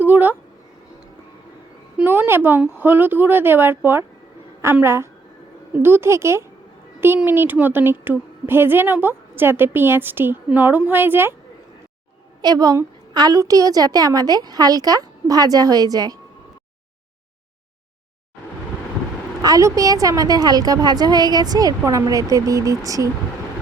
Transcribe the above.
গুঁড়ো। নুন এবং হলুদ গুঁড়ো দেওয়ার পর আমরা 2 থেকে 3 মিনিট মতন একটু ভেজে নেব, যাতে পেঁয়াজটি নরম হয়ে যায় এবং আলুটিও যাতে আমাদের হালকা ভাজা হয়ে যায়। আলু পেঁয়াজ আমাদের হালকা ভাজা হয়ে গেছে। এরপর আমরা এতে দিয়ে দিচ্ছি।